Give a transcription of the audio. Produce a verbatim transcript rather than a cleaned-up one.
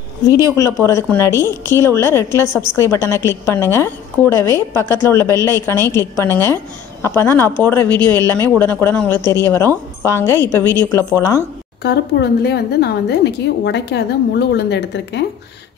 வீடியோக்குள்ளே போகிறதுக்கு முன்னாடி கீழே உள்ள red colour subscribe பட்டனை கிளிக் பண்ணுங்கள். கூடவே பக்கத்தில் உள்ள பெல் ஐக்கானையும் கிளிக் பண்ணுங்கள். அப்போ தான் நான் போடுற வீடியோ எல்லாமே உடனுக்குடன் உங்களுக்கு தெரிய வரும். வாங்க இப்போ வீடியோக்குள்ளே போகலாம். கருப்பு உளுந்துலேயே வந்து நான் வந்து இன்றைக்கி உடைக்காத முழு உளுந்து எடுத்திருக்கேன்.